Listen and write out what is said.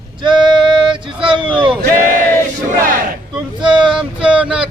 जय जिजाऊ, जय शिवराय. तुमचं आमचं.